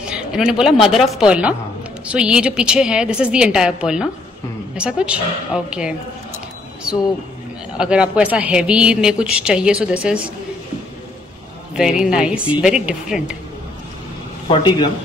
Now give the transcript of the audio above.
इन्होंने बोला mother of pearl ना? हाँ। सो ये जो पीछे है, this is the entire pearl ना? ऐसा कुछ? ओके। सो अगर आपको ऐसा हैवी में कुछ चाहिए, so this is very nice, very different. 40 gram.